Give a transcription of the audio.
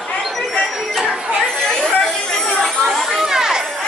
And presenting her.